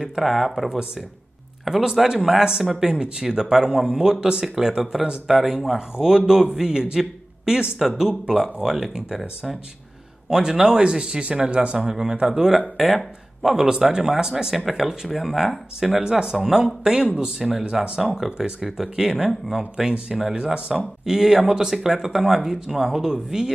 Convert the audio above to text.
Letra A para você. A velocidade máxima permitida para uma motocicleta transitar em uma rodovia de pista dupla, olha que interessante, onde não existir sinalização regulamentadora é... Bom, a velocidade máxima é sempre aquela que tiver na sinalização. Não tendo sinalização, que é o que está escrito aqui, né? Não tem sinalização. E a motocicleta está numa rodovia.